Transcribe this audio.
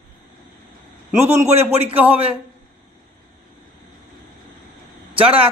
নতুন করে পরীক্ষা হবে। যারা।